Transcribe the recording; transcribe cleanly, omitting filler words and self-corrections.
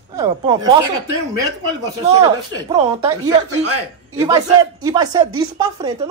É, pronto, eu tenho medo quando você chega desse jeito. Pronto, e vai ser disso pra frente. Eu